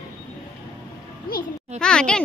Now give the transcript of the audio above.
Ha, tengok.